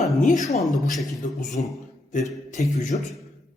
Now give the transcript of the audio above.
Niye şu anda bu şekilde uzun ve tek vücut?